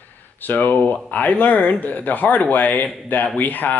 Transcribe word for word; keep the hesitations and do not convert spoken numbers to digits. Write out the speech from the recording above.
So I learned the hard way that we have.